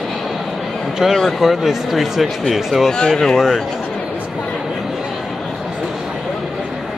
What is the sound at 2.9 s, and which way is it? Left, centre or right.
Speech, centre.